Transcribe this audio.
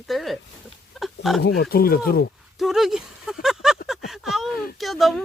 고구마 두룩이다, 두룩. 두룩이. 아우, 웃겨. 너무.